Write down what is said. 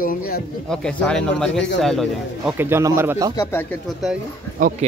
होंगे आपके, जो ओके, सारे नंबर के नंबर दीजिएगा वो मिल सेल हो जाएंगे। जाएगा। ओके, जो नंबर बताओ। 5 पीस का पैकेट होता है ये। ओके।